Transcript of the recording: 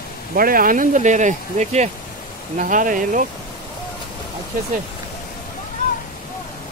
बड़े आनंद ले रहे हैं। देखिए नहा रहे हैं लोग अच्छे से।